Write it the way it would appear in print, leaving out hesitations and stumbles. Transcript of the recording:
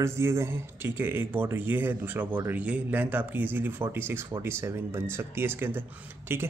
दिए गए हैं, ठीक है। एक बॉर्डर ये है, दूसरा बॉर्डर ये। लेंथ आपकी इजीली 46 47 बन सकती है इसके अंदर, ठीक है।